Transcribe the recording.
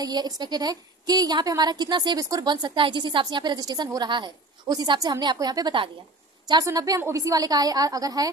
ये एक्सपेक्टेड है कि यहाँ पे हमारा कितना सेव स्कोर बन सकता है, जिस हिसाब से यहाँ पे रजिस्ट्रेशन हो रहा है उस हिसाब से हमने आपको यहाँ पे बता दिया। 490 हम ओबीसी वाले का अगर है।